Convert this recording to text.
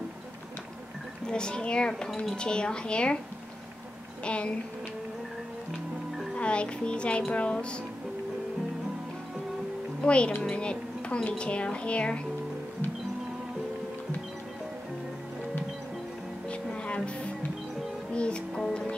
This hair, ponytail hair, and I like these eyebrows. Wait a minute, ponytail hair. Just gonna have these golden